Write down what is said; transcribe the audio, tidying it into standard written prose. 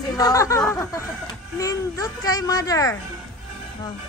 Nindot kay mother. Oh.